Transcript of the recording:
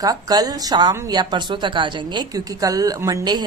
का कल शाम या परसों तक आ जाएंगे, क्योंकि कल मंडे है।